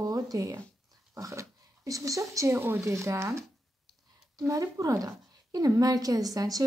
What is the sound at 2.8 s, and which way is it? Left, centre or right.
Speech, right.